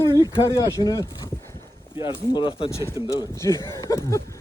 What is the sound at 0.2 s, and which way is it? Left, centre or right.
Speech, centre.